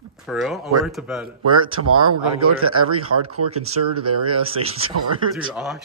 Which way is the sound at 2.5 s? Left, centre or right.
Right.